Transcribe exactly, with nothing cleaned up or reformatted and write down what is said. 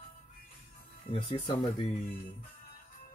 And you'll see some of the